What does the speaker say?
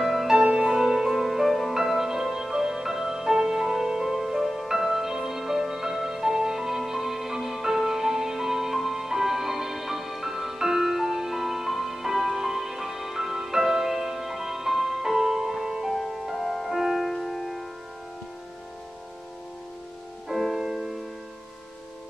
(no speech)